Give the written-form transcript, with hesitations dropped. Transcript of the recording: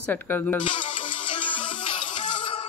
Set कर दूँगी।